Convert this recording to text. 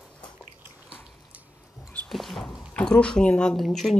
Господи, грушу не надо, ничего не.